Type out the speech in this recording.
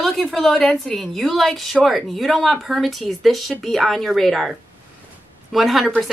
Looking for low density and you like short and you don't want permatease, this should be on your radar. 100%.